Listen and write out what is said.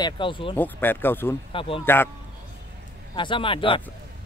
6890 6890 ครับผม จาก อาสามารถยอด